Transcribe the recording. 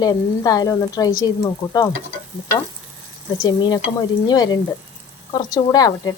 എന്തായാലും ഒന്ന് ട്രൈ ചെയ്ത് നോക്കൂ കേട്ടോ. ഇപ്പോൾ ചെമ്മീനൊക്കെ മൊരിഞ്ഞ് വരുന്നുണ്ട്. കുറച്ചുകൂടെ ആവട്ടെ.